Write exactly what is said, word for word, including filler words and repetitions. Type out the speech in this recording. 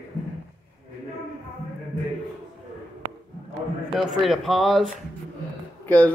Feel free to pause, because